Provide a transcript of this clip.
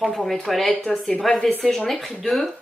Pour mes toilettes, c'est Bref WC, j'en ai pris deux.